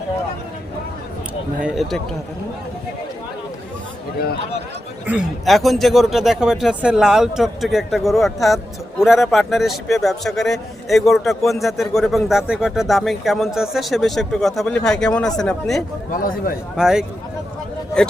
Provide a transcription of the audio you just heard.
ভাই, এটা একটু হাতে নেন। এখন যে গরুটা দেখাবো এটা হচ্ছে লাল টকটকে একটা গরু, অর্থাৎ ওনারা পার্টনারশিপে ব্যবসা করে। এই গরুটা কোন জাতের গরু এবং দাঁতে কয়টা, দামে কেমন চাচ্ছে সে বিষয়ে একটু কথা বলি। ভাই, কেমন আছেন আপনি? ভালো আছি ভাই। ভাই, এটা